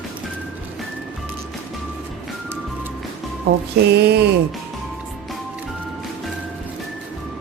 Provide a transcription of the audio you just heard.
โอเค